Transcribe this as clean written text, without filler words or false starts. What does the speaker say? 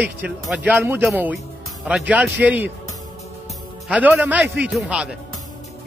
يقتل، رجال مو دموي، رجال شريف. هذول ما يفيدهم هذا.